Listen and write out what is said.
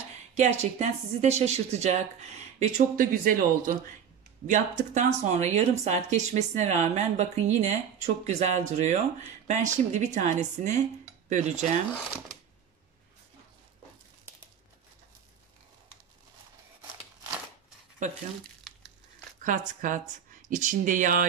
Gerçekten sizi de şaşırtacak ve çok da güzel oldu. Yaptıktan sonra yarım saat geçmesine rağmen bakın yine çok güzel duruyor. Ben şimdi bir tanesini böleceğim. Bakın kat kat, içinde yağ.